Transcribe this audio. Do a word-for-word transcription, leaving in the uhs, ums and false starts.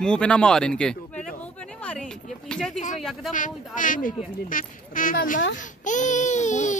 मुंह पे ना मार इनके। मैंने मुंह पे नहीं मारी, ये पीछे थी, इसमें यकदम मुंह आगे। मामा।